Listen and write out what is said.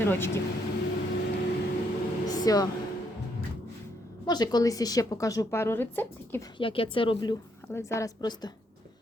Огірочків. Все. Може, колись ще покажу пару рецептиків, як я це роблю, але зараз просто.